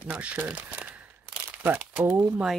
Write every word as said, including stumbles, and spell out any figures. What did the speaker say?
Not sure. But oh my.